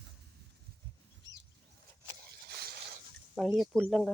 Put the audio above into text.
மல்லிகைப்பூ இல்லைங்க.